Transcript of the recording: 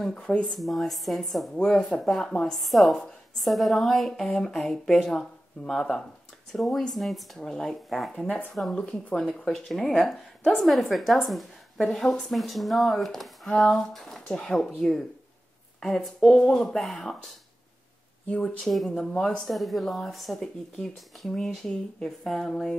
Increase my sense of worth about myself so that I am a better mother. So it always needs to relate back, and that's what I'm looking for in the questionnaire. Doesn't matter if it doesn't, but it helps me to know how to help you. And it's all about you achieving the most out of your life so that you give to the community, your family.